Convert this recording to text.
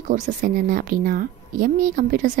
Courses என்னென்ன அப்படின்னா, MA computer.